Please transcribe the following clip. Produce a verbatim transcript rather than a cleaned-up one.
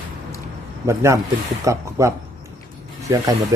บัดย่ำเป็นกุบกับกุบกับ เสียงไข่มดแดง